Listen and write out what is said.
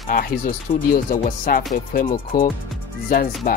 hizo studio za Wasafi FM huko Zanzibar.